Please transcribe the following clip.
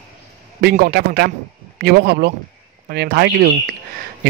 Pin còn 100% như bóc hộp luôn. Anh em thấy cái đường.